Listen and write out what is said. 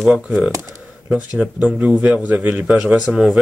Voir que lorsqu'il n'y a pas d'onglet ouvert, vous avez les pages récemment ouvertes.